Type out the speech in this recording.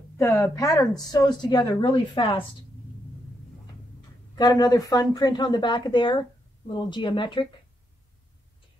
The pattern sews together really fast. Got another fun print on the back of there, a little geometric.